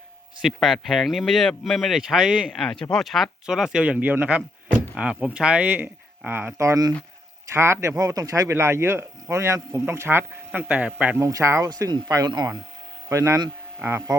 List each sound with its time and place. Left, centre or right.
0.4 s speech: centre
2.5 s speech: centre
3.4 s speech: centre
4.1 s speech: right
4.9 s speech: centre
5.6 s speech: right
6.6 s speech: right
7.5 s speech: right
8.5 s speech: right
11.3 s speech: right
11.6 s speech: right
13.1 s speech: right
14.1 s speech: right